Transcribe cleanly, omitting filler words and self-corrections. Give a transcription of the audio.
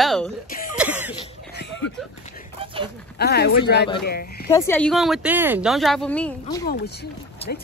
Oh. All right, we're driving there. Kessia, you going with them? Don't drive with me. I'm going with you.